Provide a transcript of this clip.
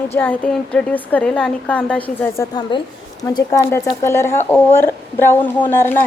जे आहे ते इंट्रोड्यूस करेल आणि कांदा शिजायचा थांबेल, म्हणजे कांद्याचा कलर हा ओव्हर ब्राऊन होणार नाही.